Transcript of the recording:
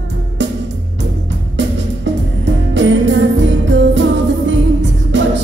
And I think of all the things what